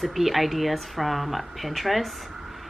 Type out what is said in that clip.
Recipe ideas from Pinterest.